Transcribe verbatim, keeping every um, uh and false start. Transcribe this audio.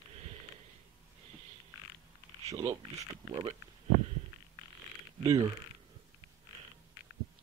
Shut up, you stupid rabbit. Deer.